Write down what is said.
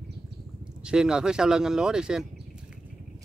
Xin ngồi phía sau lưng anh Lúa đi Xin.